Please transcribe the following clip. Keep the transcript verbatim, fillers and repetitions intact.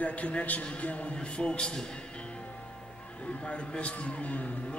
That connection again with your folks that, that you might have missed when you were a little.